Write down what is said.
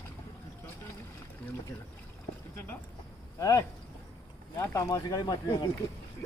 ഞാൻ തമാശ കളി മാറ്റി.